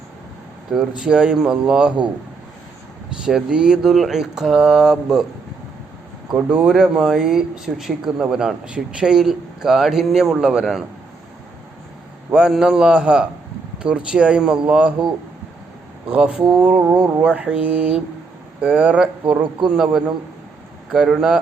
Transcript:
തീർച്ചയായും അള്ളാഹു ശദീദുൽ ഇഖാബ്, കൊടൂരമായി ശിക്ഷിക്കുന്നവനാണ്, ശിക്ഷയിൽ കാഠിന്യമുള്ളവനാണ്. വ അന്നല്ലാഹ, തീർച്ചയായും അള്ളാഹു ഗഫൂറുർ റഹീം, ഏറെ പൊറുക്കുന്നവനും കരുണ.